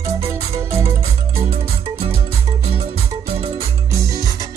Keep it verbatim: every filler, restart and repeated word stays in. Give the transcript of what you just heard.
(no speech)